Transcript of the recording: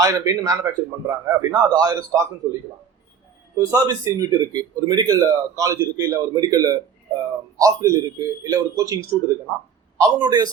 1000 pen manufacture பண்றாங்க அப்படின்னா அது 1000 ஸ்டாக்னு சொல்லிக்கலாம். ஒரு சர்வீஸ் யூனிட் இருக்கு, ஒரு மெடிக்கல் காலேஜ் இருக்கு, இல்லை ஒரு மெடிக்கல் ஹாஸ்பிட்டல் இருக்கு, இல்லை ஒரு கோச்சிங் இன்ஸ்டியூட் இருக்குன்னா அவங்களுடைய.